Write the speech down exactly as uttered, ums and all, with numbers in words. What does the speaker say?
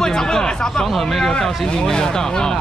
双和没留到，新亭没留到啊。